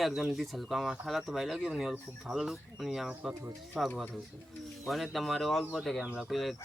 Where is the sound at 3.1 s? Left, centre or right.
Centre.